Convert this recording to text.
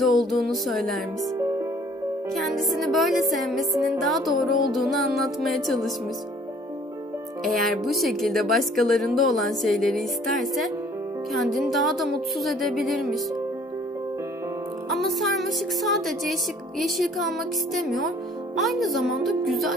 Olduğunu söylermiş. Kendisini böyle sevmesinin daha doğru olduğunu anlatmaya çalışmış. Eğer bu şekilde başkalarında olan şeyleri isterse kendini daha da mutsuz edebilirmiş. Ama Sarmaşık sadece yeşil kalmak istemiyor, aynı zamanda güzel.